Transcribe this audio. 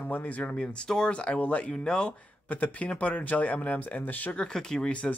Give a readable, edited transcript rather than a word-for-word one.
And when these are going to be in stores, I will let you know. But the peanut butter and jelly M&Ms and the sugar cookie Reese's.